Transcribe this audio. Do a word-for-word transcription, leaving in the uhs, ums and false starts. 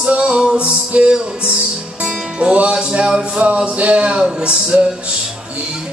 On stilts. Watch how it falls down with such ease.